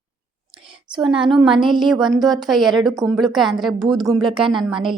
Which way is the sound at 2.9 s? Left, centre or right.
Centre.